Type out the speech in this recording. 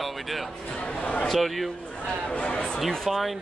What we do. So do you find